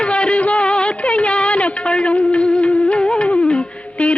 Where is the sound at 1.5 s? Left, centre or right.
Left.